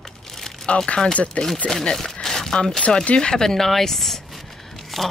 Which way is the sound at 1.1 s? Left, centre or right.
Left.